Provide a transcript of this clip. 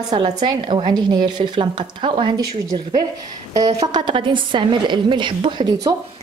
بصلتين، وعندي هنايا الفلفله مقطعه، وعندي شوية ديال الربيع. فقط غادي نستعمل الملح بوحديته.